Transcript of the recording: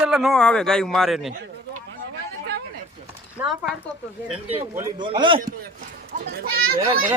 એટલે નો આવે ગાયું મારે નહીં. ના પાડતો તો.